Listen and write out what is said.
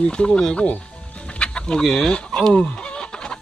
끌어내고 여기에 어우.